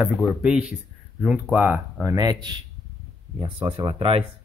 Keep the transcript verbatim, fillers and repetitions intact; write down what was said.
Vigor Peixes, junto com a Anete, minha sócia lá atrás.